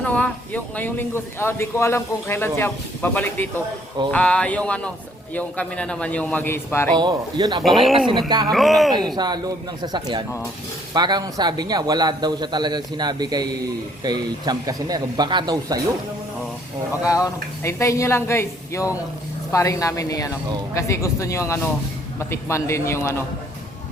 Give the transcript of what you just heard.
Ano yung ngayong linggo, di ko alam kung kailan siya babalik dito. Oo. Yung ano, yung kami na naman yung magi-sparring. Oo, yun, abangan kasi nagkakamulan kayo sa loob ng sasakyan. Oo. Parang sabi niya, wala daw siya talagang sinabi kay Champ Casimero. Baka daw sa'yo. Oo. Baka ano, hintayin niyo lang guys yung sparring namin ni ano. Oo. Kasi gusto niyo ang ano, matikman din yung ano.